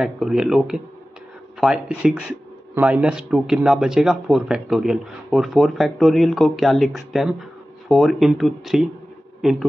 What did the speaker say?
Factorial. Okay, 5 6 minus 2 कितना बचेगा, 4 factorial. और 4 फैक्टोरियल को क्या लिख सकते हैं हम, 4 into 3 into